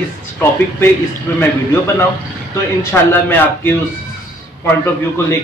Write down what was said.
इस टॉपिक पे इस पे मैं वीडियो बनाऊं, तो इंशाल्लाह मैं आपके उस point of view को लेकर।